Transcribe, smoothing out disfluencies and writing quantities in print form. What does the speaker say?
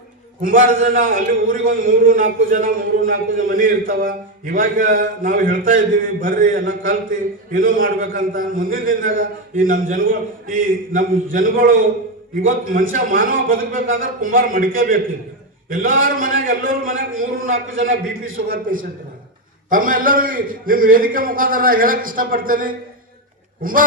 ಕುಂಬಾರ ಜನ ಅಲ್ಲಿ ಊರಿಗೆ ಒಂದು ಮೂರು ನಾಲ್ಕು ಜನ, ಮೂರು ನಾಲ್ಕು ಜನ ಮನೆ ಇರ್ತಾವ. ಇವಾಗ ನಾವು ಹೇಳ್ತಾ ಇದ್ದೀವಿ, ಬರ್ರಿ, ಎಲ್ಲ ಕಲ್ತಿ ಏನೋ ಮಾಡ್ಬೇಕಂತ. ಮುಂದಿನ ದಿನದಾಗ ಈ ನಮ್ಮ ಜನಗಳು ಇವತ್ತು ಮನುಷ್ಯ ಮಾನವ ಬದುಕಬೇಕಾದ್ರೆ ಕುಂಬಾರ ಮಡಿಕೆ ಬೇಕು. ಈಗ ಎಲ್ಲರ ಮನ್ಯಾಗ ಮೂರು ನಾಲ್ಕು ಜನ BP sugar patient. ತಮ್ಮ ಎಲ್ಲರೂ ನಿಮ್ಮ ವೇದಿಕೆ ಮುಖಾಂತರ ನಾ ಹೇಳಕ್ ಇಷ್ಟಪಡ್ತೇನೆ, ಕುಂಬಾರ.